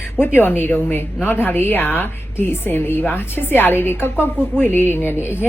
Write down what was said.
ဝတ်ပျော်နေတော့မယ်နော်ဒါလေးကဒီအစင်လေးပါ။ချစ်စရာလေးတွေကောက်ကောက်ကွေ့ကွေ့လေးတွေနဲ့လေအရ။